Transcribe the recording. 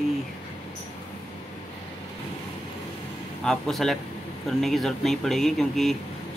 आपको सेलेक्ट करने की ज़रूरत नहीं पड़ेगी क्योंकि।